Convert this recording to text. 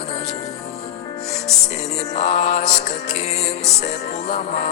Seni başka kimse bulamaz.